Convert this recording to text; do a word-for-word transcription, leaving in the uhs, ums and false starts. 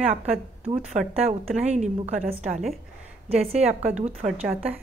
आपका दूध फटता है उतना ही नींबू का रस डालें। जैसे ही आपका दूध फट जाता है।